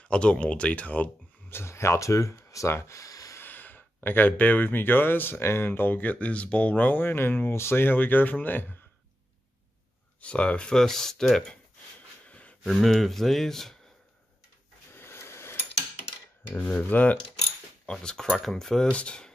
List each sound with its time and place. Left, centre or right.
0.0 s speech: centre
1.5 s speech: left
3.3 s speech: left
10.2 s speech: centre
12.3 s a sound: centre
12.6 s speech: centre
15.0 s a sound: left
16.7 s speech: left
17.9 s speech: centre